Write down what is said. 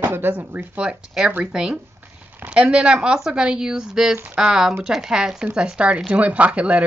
So it doesn't reflect everything. And then I'm also going to use this, which I've had since I started doing pocket letters.